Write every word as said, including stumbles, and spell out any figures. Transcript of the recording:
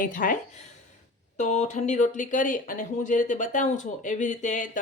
થાય. તો ઠંડી રોટલી કરી અને હું જે રીતે બતાવું છું એવી રીતે.